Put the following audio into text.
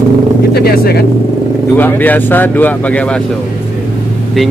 Kita biasa kan? Dua biasa, dua pakai bakso.